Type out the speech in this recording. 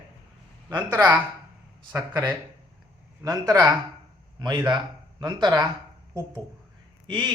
ನಂತರ ಸಕ್ಕರೆ, ನಂತರ ಮೈದಾ, ನಂತರ ಉಪ್ಪು. ಈ.